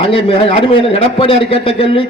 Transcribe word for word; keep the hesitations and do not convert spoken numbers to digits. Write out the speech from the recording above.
அங்கே அருமையான எடப்பாடியார் கேட்ட கேள்வி.